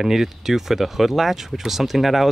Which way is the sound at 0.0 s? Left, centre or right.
Centre.